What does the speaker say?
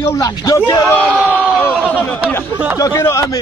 Yo quiero a mi.